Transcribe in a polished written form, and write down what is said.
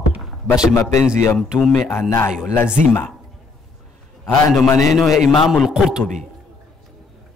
basi mapenzi ya Mtume anayo lazima. Haya ndio maneno ya Imamu al-Qurtubi.